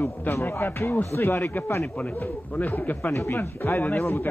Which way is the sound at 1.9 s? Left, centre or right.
Left.